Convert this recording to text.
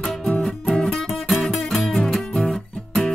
(no speech)